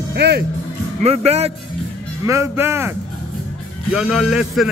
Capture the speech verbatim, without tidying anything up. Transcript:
Hey, move back, move back. You're not listening.